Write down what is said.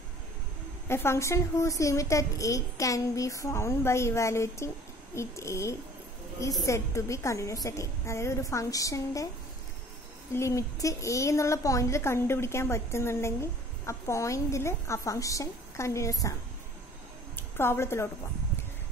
A function whose limit at a can be found by evaluating it a is said to be continuous at a. അതായത് ഒരു ഫംഗ്ഷന്റെ limit A എന്നുള്ള പോയിന്റിൽ കണ്ടുപിടിക്കാൻ പറ്റുന്നുണ്ടെങ്കിൽ ആ പോയിന്റിൽ ആ ഫംഗ്ഷൻ കണ്ടിന്യൂസ് ആണ്. പ്രോബ്ലത്തിലോട്ട് പോകാം.